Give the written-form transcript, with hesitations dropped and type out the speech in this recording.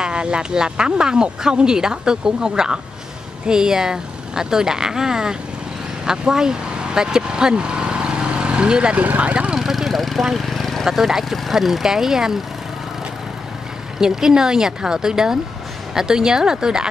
Là 8310 gì đó, tôi cũng không rõ. Thì tôi đã quay và chụp hình, như là điện thoại đó không có chế độ quay, và tôi đã chụp hình những cái nơi nhà thờ tôi đến. Tôi nhớ là tôi đã.